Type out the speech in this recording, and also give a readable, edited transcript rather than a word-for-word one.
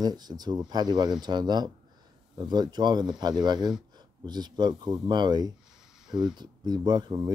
Minutes until the paddy wagon turned up. The bloke driving the paddy wagon was this bloke called Murray, who had been working with me.